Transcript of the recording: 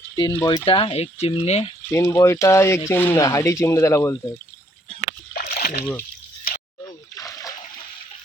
तीन बोयटा, एक चिमणे. तीन बोयटा, एक चिमणा, हाडी चिमणा त्याला बोलतात. हे बघ.